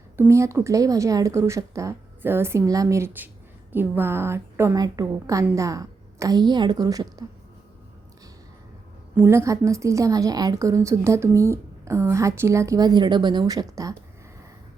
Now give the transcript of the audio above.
तुम्ही यात कुठल्याही भाज्या ॲड करू शकता, सिमला मिर्च किंवा टोमॅटो, कांदा काहीही ॲड करू शकता. मुलं खात नसतील त्या भाज्या ॲड करूनसुद्धा तुम्ही हा चिला किंवा धिरडं बनवू शकता.